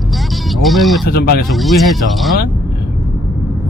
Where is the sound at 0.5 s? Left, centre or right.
Centre.